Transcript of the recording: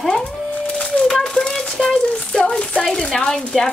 Hey, we got Branch, guys. I'm so excited. Now I